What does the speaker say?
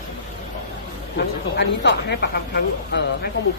อันนี้สอบให้ปากคำครั้งให้ข้อมูล